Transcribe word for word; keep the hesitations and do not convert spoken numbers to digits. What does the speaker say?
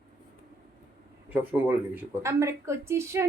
সবসময় বলে নাকি সব কথা? আমরা কচি।